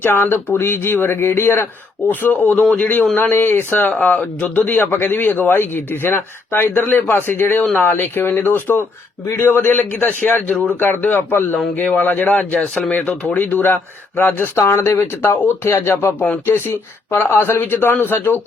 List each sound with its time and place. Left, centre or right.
0.0 s a man's voice: left
3.9 s a man's voice: centre